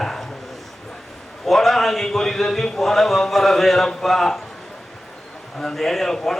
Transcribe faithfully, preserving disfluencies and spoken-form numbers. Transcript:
கோடாங்கி குறி சொல்லி போனவன் வர வேறப்பா. அந்த ஏரியாவில் கோட.